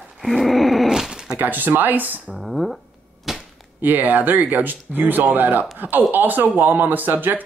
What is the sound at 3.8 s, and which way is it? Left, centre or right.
Speech, right.